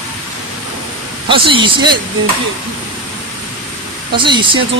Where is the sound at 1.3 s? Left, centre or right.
Centre.